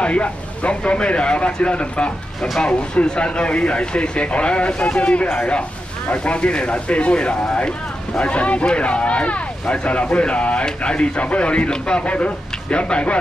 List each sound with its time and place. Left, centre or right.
0.0 s speech: left